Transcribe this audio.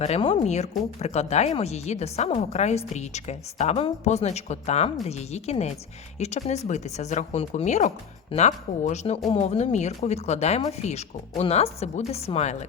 Беремо мірку, прикладаємо її до самого краю стрічки, ставимо позначку там, де її кінець. І щоб не збитися з рахунку мірок, на кожну умовну мірку відкладаємо фішку. У нас це буде смайлик.